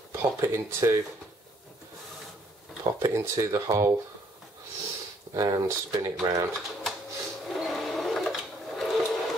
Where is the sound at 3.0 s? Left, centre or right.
Right.